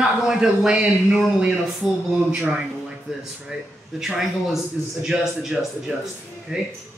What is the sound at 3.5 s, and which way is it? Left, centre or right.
Speech, centre.